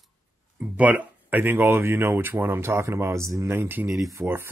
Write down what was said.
But I think all of you know which one I'm talking about is the 1984